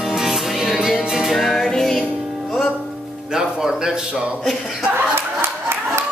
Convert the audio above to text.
Sweeter gets your journey. Whoop. Now for our next song.